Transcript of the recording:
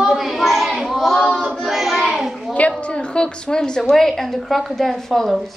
Captain Hook swims away and the crocodile follows.